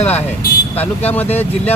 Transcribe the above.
आहे. तालुक्यामध्ये, जिल्ह्या.